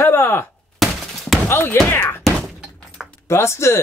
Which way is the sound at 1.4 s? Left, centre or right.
Left.